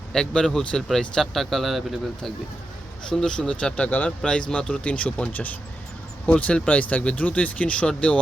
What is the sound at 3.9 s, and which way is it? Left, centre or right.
Speech, left.